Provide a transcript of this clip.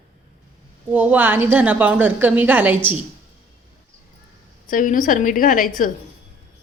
ओवा आणि धना पावडर कमी घालायची. चवीनुसार मीठ घालायचं.